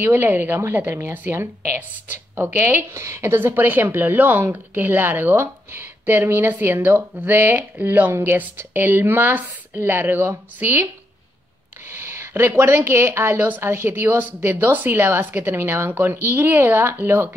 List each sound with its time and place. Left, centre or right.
0.0 s a woman's voice: right
11.9 s a woman's voice: right